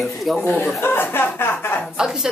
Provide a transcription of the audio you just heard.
Ke a kopa. A tlisa.